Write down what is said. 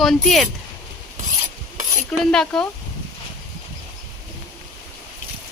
कोणती आहेत? इकडून दाखव.